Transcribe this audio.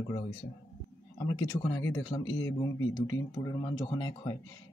করা হয়েছে। আমরা কিছুক্ষণ আগেই দেখলাম এ এবং বি দুটি ইনপুটের মান যখন এক হয়।